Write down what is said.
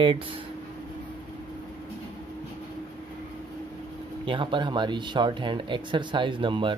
यहाँ पर हमारी short hand exercise number